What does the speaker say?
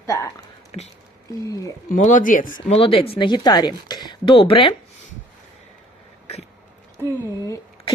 Молодець, молодець, на гітарі. Добре.